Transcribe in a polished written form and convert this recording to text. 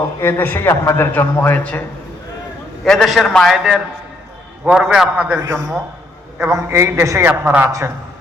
এদেশেই আপনাদের জন্ম হয়েছে, এদেশের মায়েদের গর্ভে আপনাদের জন্ম এবং এই দেশেই আপনারা আছেন।